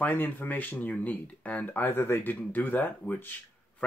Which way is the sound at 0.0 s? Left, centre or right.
Left.